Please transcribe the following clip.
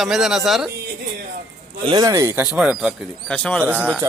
అమ్మేదేనా sir? లేదండి, customer truck ఇది. Customer. వచ్చి.